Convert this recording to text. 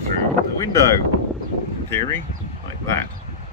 Through the window, in theory, like that.